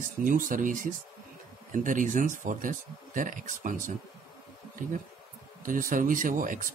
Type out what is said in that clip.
New services and the reasons for this their expansion. ठीक है, तो जो सर्विस है वो।